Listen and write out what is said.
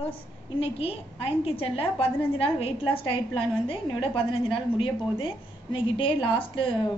இன்றைக்கி அயன் கிச்சனில் 15 நாள் weight loss diet plan வந்து என்னோட 15 நாள் முடிய போகுது. இன்றைக்கி டே லாஸ்ட்டு.